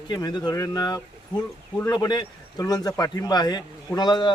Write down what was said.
की महेंद्र थोरवे यांना पूर्णपणे तरुणांचा पाठिंबा आहे. कुणाला?